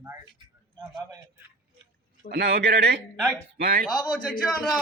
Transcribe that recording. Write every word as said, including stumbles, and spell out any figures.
అన్న, okay, ready, smile. Babu Jagjivan Ram.